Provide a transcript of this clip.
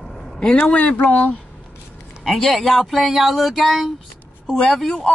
Ain't no wind blowing. And yet y'all playing y'all little games. Whoever you